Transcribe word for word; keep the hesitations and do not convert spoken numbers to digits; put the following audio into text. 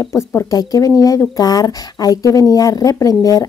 Pues porque hay que venir a educar, hay que venir a reprender.